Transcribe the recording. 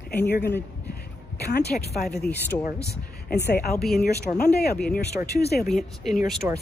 And you're going to contact 5 of these stores and say, I'll be in your store Monday, I'll be in your store Tuesday, I'll be in your store